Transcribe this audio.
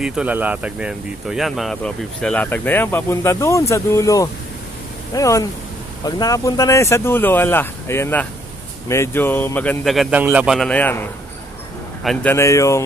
Dito, lalatag na yan dito. Yan mga tropips, lalatag na yan, papunta doon sa dulo. Ngayon, pag nakapunta na yan sa dulo, ala, ayan na. Medyo maganda-gandang labanan na yan. Andyan na yung